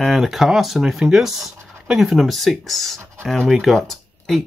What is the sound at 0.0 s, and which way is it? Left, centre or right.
Speech, centre.